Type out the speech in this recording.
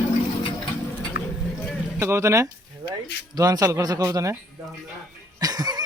কবে তো না দোকান চালু করছে কবে তো না?